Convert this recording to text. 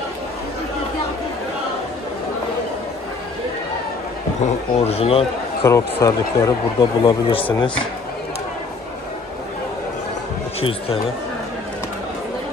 Orijinal Crocs terlikleri burada bulabilirsiniz. 200 TL.